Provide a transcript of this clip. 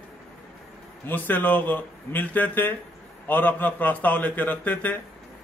मुझसे लोग मिलते थे और अपना प्रस्ताव लेके रखते थे।